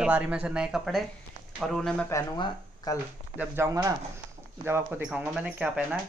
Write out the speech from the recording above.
अलमारी में से नए कपड़े, और उन्हें मैं पहनूंगा कल जब जाऊंगा ना, जब आपको दिखाऊंगा मैंने क्या पहना है।